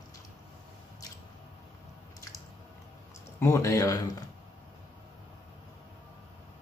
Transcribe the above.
Muun ei ole hyvä.